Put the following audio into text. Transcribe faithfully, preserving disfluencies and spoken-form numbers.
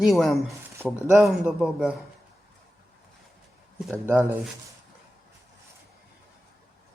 Pogadałem do Boga i tak dalej.